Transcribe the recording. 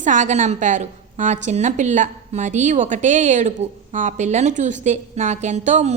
సాగనంపారు. ఆ చిన్నపిల్ల మరీ ఒకటే ఏడుపు. ఆ పిల్లను చూస్తే నాకెంతో.